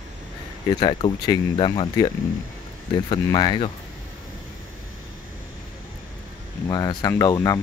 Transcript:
Hiện tại công trình đang hoàn thiện đến phần mái rồi. Và sang đầu năm.